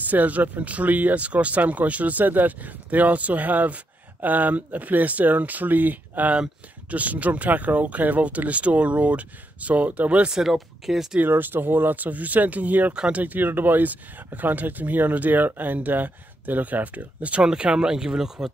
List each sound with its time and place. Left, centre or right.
0.0 s speech: right
10.3 s speech: centre
11.2 s speech: right
12.9 s speech: centre
13.2 s speech: right; by 18.5 s centre